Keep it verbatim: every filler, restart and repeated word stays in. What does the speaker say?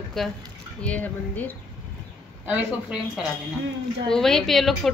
का ये है मंदिर। अब इसको फ्रेम करा देना। वो वहीं पे ये लोग।